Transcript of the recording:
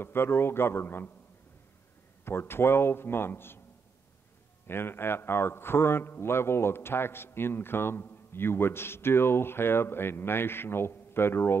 The federal government for 12 months, and at our current level of tax income, you would still have a national federal.